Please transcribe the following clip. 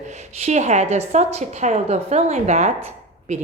She had such a terrible feeling that.